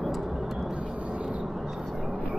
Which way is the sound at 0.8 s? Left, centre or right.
Right.